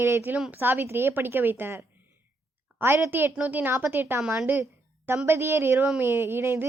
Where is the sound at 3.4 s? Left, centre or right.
Right.